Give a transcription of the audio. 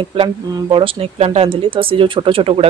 Plant, ବଡ଼ snake plant ଆଣିଥିଲି, ତ ସେ ଯେଉଁ ଛୋଟ ଛୋଟ ଗୁଡ଼ାକ।